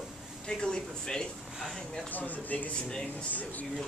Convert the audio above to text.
Take a leap of faith. I think that's one of the biggest things that we really